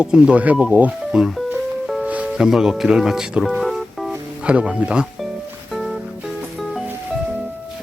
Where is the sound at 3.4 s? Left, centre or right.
Centre.